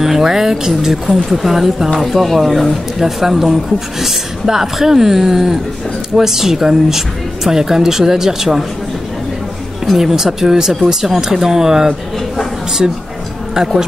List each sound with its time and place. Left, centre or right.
0.0 s speech: centre
3.0 s speech: centre
4.8 s speech: centre
9.9 s speech: centre